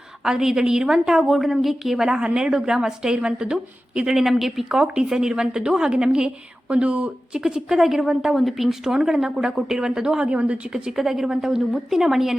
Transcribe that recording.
ಆದರೆ ಇದರಲ್ಲಿ ಇರುವಂತಹ ಗೋಲ್ಡ್ ನಮಗೆ ಕೇವಲ 12 ಗ್ರಾಮ್ ಅಷ್ಟೇ ಇರುವಂಥದ್ದು. ಇದರಲ್ಲಿ ನಮಗೆ ಪಿಕಾಕ್ ಡಿಸೈನ್ ಇರುವಂಥದ್ದು, ಹಾಗೆ ನಮಗೆ ಒಂದು ಚಿಕ್ಕ ಚಿಕ್ಕದಾಗಿರುವಂಥ ಒಂದು ಪಿಂಕ್ ಸ್ಟೋನ್ಗಳನ್ನು ಕೂಡ ಕೊಟ್ಟಿರುವಂಥದ್ದು, ಹಾಗೆ ಒಂದು ಚಿಕ್ಕ ಚಿಕ್ಕದಾಗಿರುವಂಥ ಒಂದು ಮುತ್ತಿನ ಮಣಿಯನ್ನು.